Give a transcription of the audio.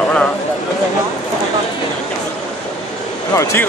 Voilà. Non, le tigre.